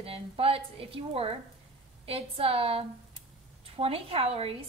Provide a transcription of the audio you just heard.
In, but if you were, it's 20 calories.